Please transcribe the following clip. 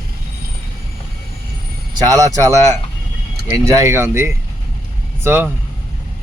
చాలా చాలా ఎంజాయ్గా ఉంది. సో.